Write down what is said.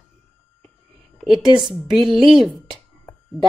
It is believed.